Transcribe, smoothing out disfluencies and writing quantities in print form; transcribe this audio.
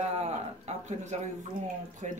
Après, nous arrivons près.